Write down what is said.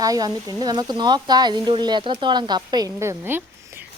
ആയി വന്നിട്ടുണ്ട്. നമുക്ക് നോക്കാം ഇതിന്റെ ഉള്ളിൽ എത്രത്തോളം കപ്പയുണ്ട് എന്ന്.